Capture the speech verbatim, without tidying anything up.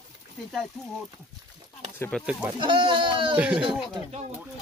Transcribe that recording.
Sepaទឹកបាត់។